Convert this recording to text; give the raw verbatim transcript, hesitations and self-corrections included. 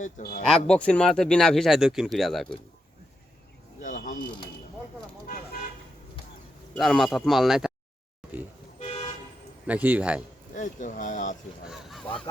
এই তো ভাই। এক বক্সিন মারাতে বিনা ভিসায় দক্ষিণ কোরিয়া যা করি। আলহামদুলিল্লাহ। যার মাথাত মাল নাই তা- নাকি ভাই? এই তো ভাই, আছে ভাই।